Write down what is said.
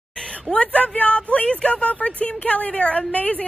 What's up, y'all? Please go vote for Team Kelly. They're amazing.